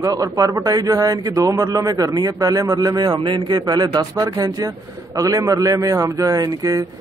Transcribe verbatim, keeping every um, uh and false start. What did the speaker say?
और पर पटाई जो है इनकी दो मरलों में करनी है। पहले मरले में हमने इनके पहले दस पर खींचे हैं, अगले मरले में हम जो है इनके।